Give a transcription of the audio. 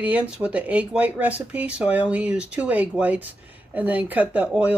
Ingredients with the egg white recipe, so I only use 2 egg whites and then cut the oil.